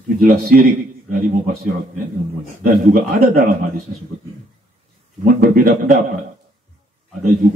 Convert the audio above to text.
Itu jelas syirik dari mufassiratnya ilmunya. Dan juga ada dalam hadisnya seperti itu. Cuman berbeda pendapat. Ada juga.